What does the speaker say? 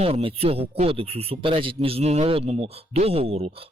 Норми цього кодексу суперечать міжнародному договору.